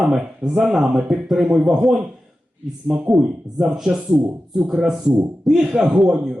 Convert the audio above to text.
За нами підтримуй вогонь і смакуй завчасу цю красу. Тиха гоню.